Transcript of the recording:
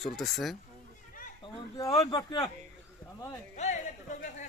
চলতেছে।